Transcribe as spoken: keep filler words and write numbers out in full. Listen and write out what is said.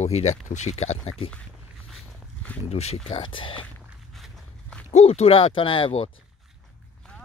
Hideg tusikát neki. Dusikát. Kulturáltan el volt.